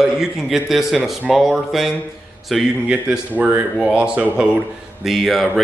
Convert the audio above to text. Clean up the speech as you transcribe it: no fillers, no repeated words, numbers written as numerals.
But you can get this in a smaller thing, so you can get this to where it will also hold the